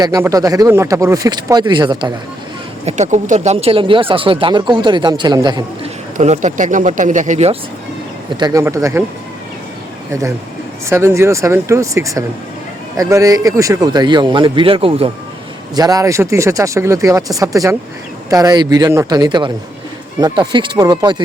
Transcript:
Tag নাম্বারটা দেখা দিব। নটটা পড়বে ফিক্সড 35,000 টাকা। একটা কবুতর দাম চাইলাম বিয়ার্স, আসলে দামের কবুতরই দাম চাইলাম। দেখেন তো নটটার ট্যাগ নাম্বারটা আমি দেখাই বিয়ার্স। এই ট্যাগ নাম্বারটা দেখেন, এই দেখেন 707267। একবারে 21-এর কবুতর, ইয়ং মানে বিডার কবুতর। যারা 250, 300, 400 কিলো থেকে বাচ্চা ছাড়তে চান তারা এই বিডার নটটা নিতে পারেন। নটটা ফিক্সড পড়বে 35।